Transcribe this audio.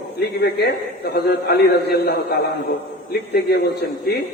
লিখবে কে? তো হযরত আলী রাদিয়াল্লাহু তাআলা আনহু। লিখতে গিয়ে বলছেন কি?